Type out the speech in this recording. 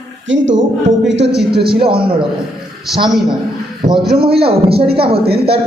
কিন্তু প্রকৃত চিত্র ছিল অন্যরকম। স্বামী নয়, ভদ্রমহিলা অভিসারিকা হতেন তার।